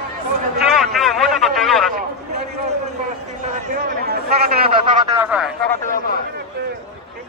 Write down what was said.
中央、中央、もうちょっと中央だし。下がってください、下がってください、下がってください。